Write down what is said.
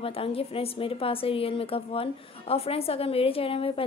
बताऊंगी। फ्रेंड्स मेरे पास है रियलमी का फ़ोन और फ्रेंड्स अगर मेरे चैनल में।